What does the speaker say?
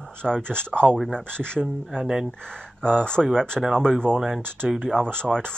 So just holding that position, and then 3 reps, and then I move on and do the other side.